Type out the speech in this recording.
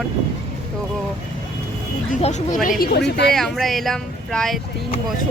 তো দীঘা সমুদ্র মানে পুরীতে আমরা এলাম প্রায় 3 বছর।